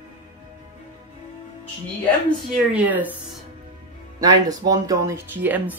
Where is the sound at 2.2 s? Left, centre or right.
Centre.